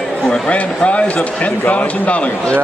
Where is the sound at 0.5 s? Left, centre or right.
Left.